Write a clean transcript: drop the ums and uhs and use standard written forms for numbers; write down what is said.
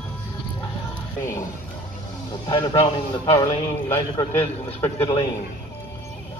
So Tyler Brown in the power lane, Elijah Cortez in the spectator lane.